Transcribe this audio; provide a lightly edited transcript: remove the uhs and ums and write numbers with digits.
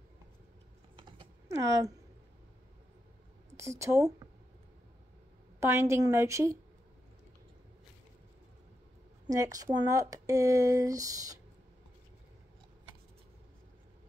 It's a tool. Binding Mochi. Next one up is